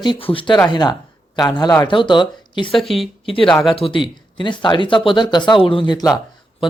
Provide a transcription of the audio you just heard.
सखी खुश तर आहे ना? कान्हाला आठवतं की सखी किती रागात होती, तिने साडीचा पदर कसा ओढून घेतला. पण.